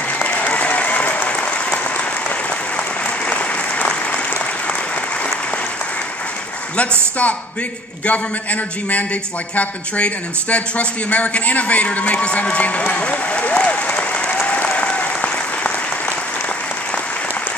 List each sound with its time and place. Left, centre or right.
0.2 s applause: left
1.4 s applause: left
3.3 s applause: left
8.0 s a man's voice: left